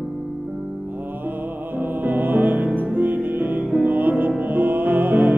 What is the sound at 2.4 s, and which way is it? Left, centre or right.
Music, right.